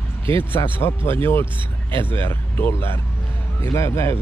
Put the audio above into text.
268 ezer dollár. Én nehezen.